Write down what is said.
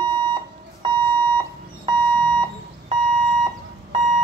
(no speech)